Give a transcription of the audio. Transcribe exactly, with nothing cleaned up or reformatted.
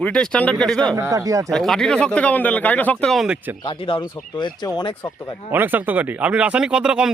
কুড়িটা স্ট্যান্ডার্ড কাঠি তো? কাঠি আছে। আর কাঠিটা শক্ত কেমন দেখলেন? কাঠিটা শক্ত কেমন দেখছেন? কাঠি দারুণ শক্ত, এর চেয়ে অনেক শক্ত কাঠি। অনেক শক্ত কাঠি। আপনি রাসায়নিক কতটা কম?